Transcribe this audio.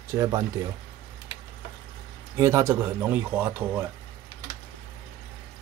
这个挽掉，因为它这个很容易滑脱了。